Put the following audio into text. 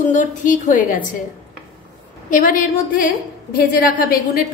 সুন্দর ঠিক হয়ে গেছে। এবার এর মধ্যে ভেজে রাখা বেগুনের